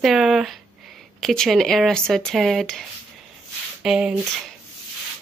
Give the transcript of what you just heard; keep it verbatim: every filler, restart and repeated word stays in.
There, kitchen area sorted, and.